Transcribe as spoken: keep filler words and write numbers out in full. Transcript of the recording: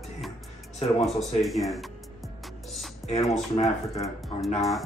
Damn. I said it once, I'll say it again. Animals from Africa are not.